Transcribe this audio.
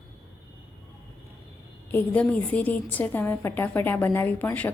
એકદમ ઇઝી રીત છે, તમે ફટાફટ આ બનાવી પણ શકો.